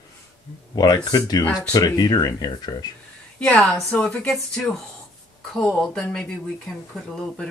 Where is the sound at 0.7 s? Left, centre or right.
Left.